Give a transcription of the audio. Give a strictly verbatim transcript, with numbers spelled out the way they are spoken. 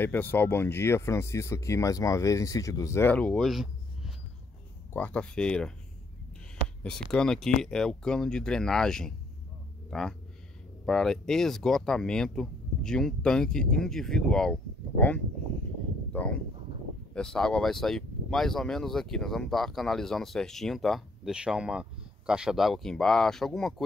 Aí pessoal, bom dia. Francisco aqui mais uma vez em Sítio do Zero, hoje, quarta-feira. Esse cano aqui é o cano de drenagem, tá? Para esgotamento de um tanque individual, tá bom? Então, essa água vai sair mais ou menos aqui. Nós vamos estar canalizando certinho, tá? Deixar uma caixa d'água aqui embaixo, alguma coisa.